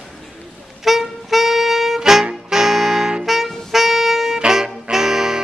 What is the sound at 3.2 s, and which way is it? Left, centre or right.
Saxophone, centre.